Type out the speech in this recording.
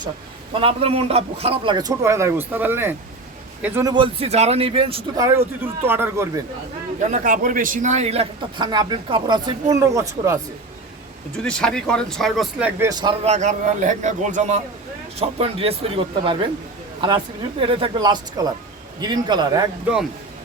তখন আপনাদের মনটা খারাপ লাগে, ছোটো হয়ে যায়, বুঝতে পারলেন? এই জন্য বলছি যারা নেবেন শুধু তারাই অতি দ্রুত অর্ডার করবেন, কেননা কাপড় বেশি না। এগুলো একটা থানে আপনার কাপড় আছে 15 গজ করে আছে। যদি শাড়ি করেন 6 গজ লাগবে, সারারা গারারা লেহেঙ্গা গোলজামা সব ধরনের ড্রেস তৈরি করতে পারবেন। আর আজকের ভিডিওতে এটা থাকবে last colour, green colour, একদম।